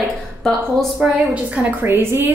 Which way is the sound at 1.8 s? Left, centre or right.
Right.